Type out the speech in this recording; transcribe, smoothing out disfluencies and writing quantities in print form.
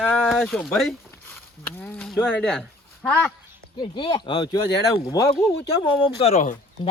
આ શું ભાઈ, શું હેડ્યા? હા, કિરજી. હા, ચો જેડા ઊંઘમાં કુ ચમ આમ આમ કરો?